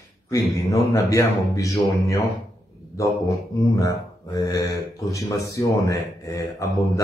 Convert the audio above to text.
Quindi non abbiamo bisogno, dopo una concimazione abbondante.